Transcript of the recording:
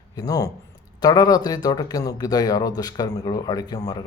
ಇನ್ನು ತಡರಾತ್ರಿ ತೋಟಕ್ಕೆ ನುಗ್ಗಿದ ಯಾರೋ ದುಷ್ಕರ್ಮಿಗಳು ಅಡಿಕೆ ಮರಗಳ.